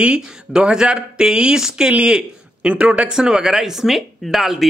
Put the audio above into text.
2023 के लिए इंट्रोडक्शन वगैरह इसमें डाल दिया।